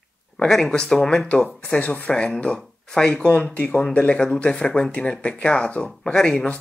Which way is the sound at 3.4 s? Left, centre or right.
Left.